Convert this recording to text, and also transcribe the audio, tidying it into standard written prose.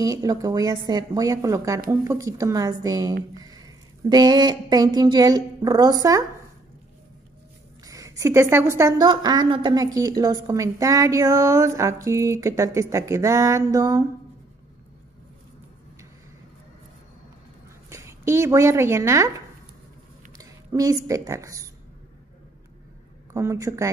Y lo que voy a hacer, voy a colocar un poquito más de Painting Gel rosa. Si te está gustando, anótame aquí los comentarios, aquí qué tal te está quedando. Y voy a rellenar mis pétalos con mucho cariño.